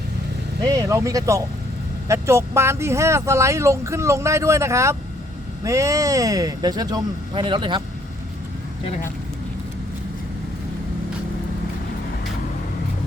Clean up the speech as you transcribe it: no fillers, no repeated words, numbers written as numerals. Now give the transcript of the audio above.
นี่เรามีกระจกบานที่ 5 สไลด์ลงขึ้นลงได้ด้วยนะครับ นี่ เดี๋ยวเชิญชมภายในรถเลยครับ เชิญเลยครับ